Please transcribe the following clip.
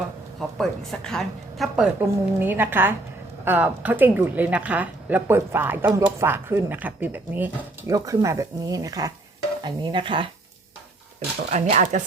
ขอเปิดอีกสักครั้ง ถ้าเปิดตรงมุมนี้นะคะ เขาจะหยุดเลยนะคะ แล้วเปิดฝาต้องยกฝาขึ้นนะคะปิดแบบนี้ยกขึ้นมาแบบนี้นะคะ อันนี้นะคะ อันนี้อาจจะ